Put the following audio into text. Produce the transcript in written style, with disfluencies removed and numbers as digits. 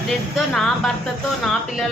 నా భర్తతో, నా పిల్లల.